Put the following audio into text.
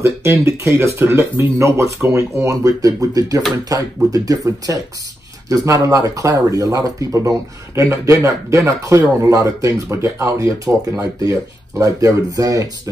The indicators to let me know what's going on with the different type, with the different texts. There's not a lot of clarity. A lot of people don't, they're not clear on a lot of things, but they're out here talking like they're advanced.